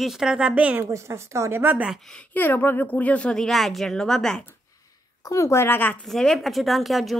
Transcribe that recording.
Registrata bene questa storia, vabbè, io ero proprio curioso di leggerlo, vabbè. Comunque ragazzi, se vi è piaciuto anche oggi.